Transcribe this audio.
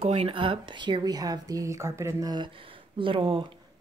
Going up, here we have the carpet in the little